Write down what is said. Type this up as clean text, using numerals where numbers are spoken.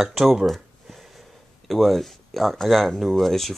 October. It was I got a new issue.